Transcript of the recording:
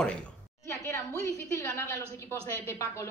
Por ello. Decía que era muy difícil ganarle a los equipos de Paco.